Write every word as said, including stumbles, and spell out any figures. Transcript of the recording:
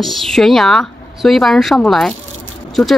悬崖，所以一般人上不来。就这。